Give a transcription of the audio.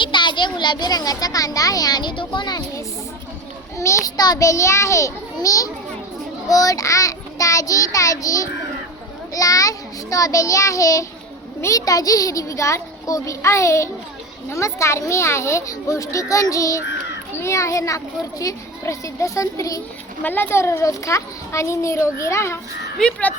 मी ताजे गुलाबी रंगाचा कांदा आहे आणि तू कोण आहेस? मी स्ट्रॉबेरी आहे. मी गोड ताजी ताजी लाल स्ट्रॉबेरी आहे. मी ताजी हिरवीगार कोबी आहे. नमस्कार, मी आहे गोष्टी कंजी. मी आहे नागपूरची प्रसिद्ध संत्री. मला दररोज खा आणि निरोगी राहा. मी.